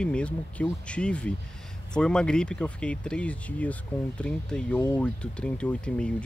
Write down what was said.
Mesmo que eu tive. Foi uma gripe que eu fiquei 3 dias com 38, 38,5 de